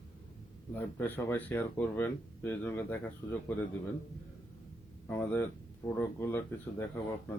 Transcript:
লাইভটা সবাই শেয়ার করবেন, প্রিয়জনকে দেখার সুযোগ করে দিবেন। আমাদের প্রোডাক্টগুলো কিছু দেখাবো আপনাদের।